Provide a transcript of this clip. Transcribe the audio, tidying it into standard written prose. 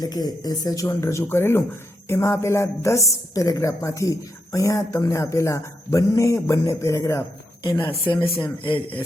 એટલે કે એસે જોન રજૂ કરેલું, એમાં આપેલા 10 પેરેગ્રાફમાંથી અહીંયા તમને આપેલા બંને બંને પેરેગ્રાફ એના સેમે સેમ એ જ.